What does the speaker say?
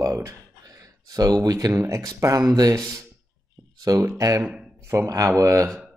So we can expand this. So M from our